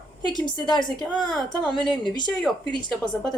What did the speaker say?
Hekim size derse ki aa, tamam önemli bir şey yok. Pirinçle pasa.